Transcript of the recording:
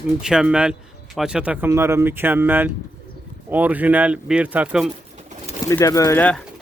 Mükemmel. Paça takımları mükemmel. Orijinal bir takım. Bir de böyle.